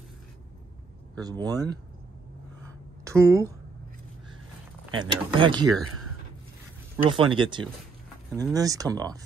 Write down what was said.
There's one, two, and they're back here. Real fun to get to. And then these come off.